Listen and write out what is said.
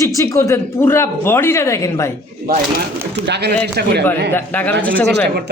চিকচিক করতেন, পুরা বডিটা দেখেন ভাই। ভাই একটু ডাকানোর চেষ্টা করি। ডাকানোর চেষ্টা করবেন।